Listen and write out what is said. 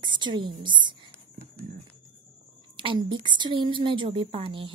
Streams. And big streams में जो भी पानी।